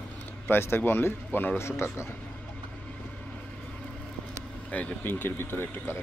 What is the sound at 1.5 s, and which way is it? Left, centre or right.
Speech, left.